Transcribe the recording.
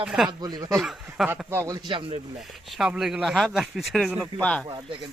আমরা হাত বলি ভাই, হাত পা বলি সামনে গুলা। সামনে গুলো হাত আর পিছনে গুলো পা। দেখেন।